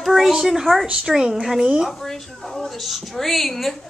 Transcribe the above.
Operation Heartstring, honey. Operation Follow the String.